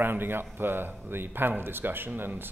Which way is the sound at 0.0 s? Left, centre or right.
Right.